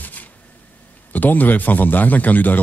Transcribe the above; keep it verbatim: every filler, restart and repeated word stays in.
Het onderwerp van vandaag, dan kan u daarop.